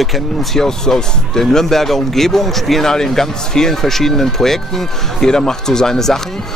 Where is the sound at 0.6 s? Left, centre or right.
Centre.